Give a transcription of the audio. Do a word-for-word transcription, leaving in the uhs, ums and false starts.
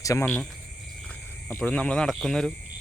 വെളിച്ചം വന്നു. അപ്പോഴും നമ്മൾ നടക്കുന്നൊരു.